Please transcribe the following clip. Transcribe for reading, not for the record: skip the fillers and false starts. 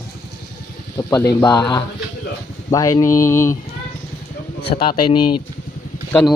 Ito pala yung bahay. Bahay ni sa tatay ni Kanu.